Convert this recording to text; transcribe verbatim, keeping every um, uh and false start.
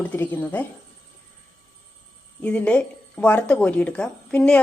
കൊടുത്തിരിക്കുന്നത്. ഇതിൽ വറുത്ത് കോരിയെടുക്കാം. പിന്നെ.